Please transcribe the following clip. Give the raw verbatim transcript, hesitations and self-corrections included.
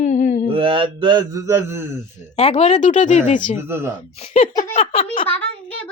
হুম হুম। ও একবার দুটো দিয়ে দিচ্ছে। একবারে দুটো দিয়ে দিচ্ছে। হ্যাঁ, দুটো দাম। তবে তুমি বাবাকে।